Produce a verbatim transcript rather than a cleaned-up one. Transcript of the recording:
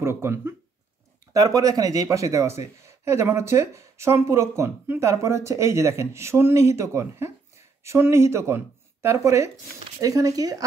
কোণ। তারপরে দেখেন এই যে এই পাশে দেওয়া আছে, হ্যাঁ, যেমন হচ্ছে সম্পূরক কোণ, তারপরে হচ্ছে এই যে দেখেন সন্নিহিত কোণ, হ্যাঁ সন্নিহিত কোণ। তারপরে এখানে কি?